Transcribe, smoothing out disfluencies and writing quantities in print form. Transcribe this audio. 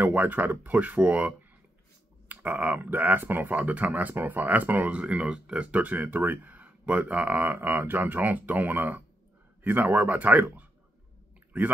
White tried to push for the Aspinall fight, the time Aspinall fight. Aspinall is, you know, is 13-3, but Jon Jones don't want to. He's not worried about titles. He's